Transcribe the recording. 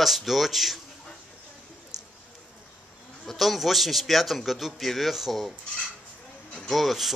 Дочь. Потом в 85 году переехал в город.